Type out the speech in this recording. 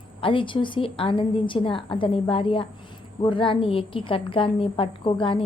అది చూసి ఆనందించిన అతని భార్య గుర్రాన్ని ఎక్కి ఖడ్గాన్ని పట్టుకోగానే.